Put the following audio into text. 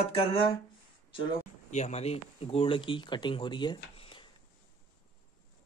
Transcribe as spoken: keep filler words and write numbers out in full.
करना। चलो ये हमारी गुड़ की कटिंग हो रही है।